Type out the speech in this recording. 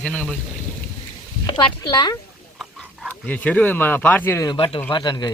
చిన్నగా పోయి. పట్ల ఈ చెరువు మన పాట చెరువు బట్ట పట్టడానికి.